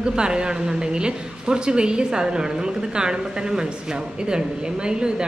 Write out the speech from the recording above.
നമുക്ക് പറയുകയാണെന്നുണ്ടെങ്കിൽ കുറച്ച് വലിയ സാധനമാണ്, നമുക്കിത് കാണുമ്പോൾ തന്നെ മനസ്സിലാവും. ഇത് കണ്ടില്ലേ, മൈലോ.